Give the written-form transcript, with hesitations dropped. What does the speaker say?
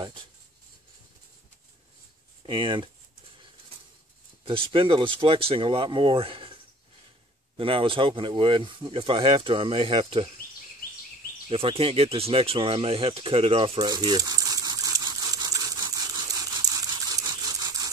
And the spindle is flexing a lot more than I was hoping it would. If I have to, I may have to, if I can't get this next one, I may have to cut it off right here.